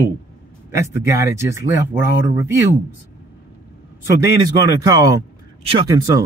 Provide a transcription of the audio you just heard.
That's the guy that just left with all the reviews. So then it's going to call Chuck and Son.